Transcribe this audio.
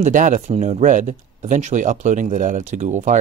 The data through Node-RED, eventually uploading the data to Google Firebase.